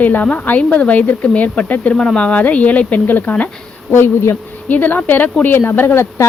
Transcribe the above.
இல்லாமல் 50 வயதிற்கு மேற்பட்ட திருமணமாகாத ஏழை பெண்களுக்கான ஓய்வூதியம், இதெல்லாம் பெறக்கூடிய நபர்களை.